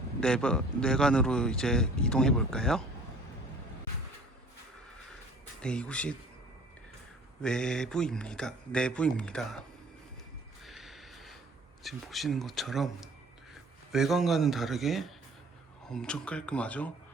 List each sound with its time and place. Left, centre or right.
0.2 s a man's voice: centre
5.6 s a man's voice: centre
7.4 s a man's voice: centre
10.7 s snort: centre
11.8 s a man's voice: centre